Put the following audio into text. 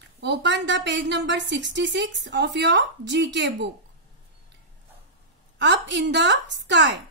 Open the page number 66 of your GK book. Up in the sky.